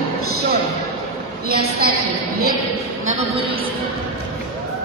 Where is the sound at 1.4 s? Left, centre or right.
Right.